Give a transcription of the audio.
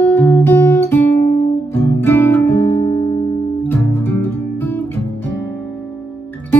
(no speech)